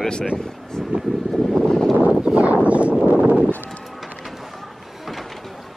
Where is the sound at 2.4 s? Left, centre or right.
Right.